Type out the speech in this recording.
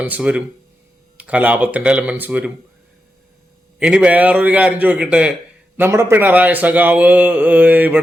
വരും, കലാപത്തിന്റെ എലമെന്റ്സ് വരും. ഇനി വേറൊരു കാര്യം ചോദിക്കട്ടെ, നമ്മുടെ പിണറായി സഖാവ് ഇവിടെ